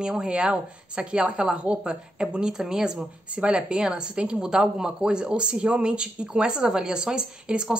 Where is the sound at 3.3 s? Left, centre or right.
Right.